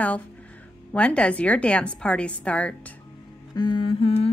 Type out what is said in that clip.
When does your dance party start?